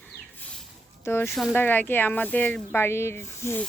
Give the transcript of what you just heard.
তো সন্ধ্যার আগে আমাদের বাড়ির।